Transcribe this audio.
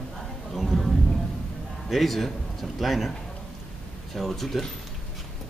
Donkerrood. Deze zijn wat kleiner, zijn wel wat zoeter.